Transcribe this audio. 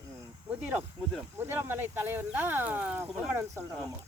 முதிரம். முதிரம். முதிரமலை தலைவன் தான் குமணன் சொல்றோம்.